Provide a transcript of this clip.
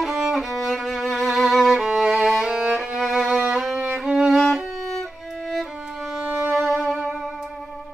(no speech)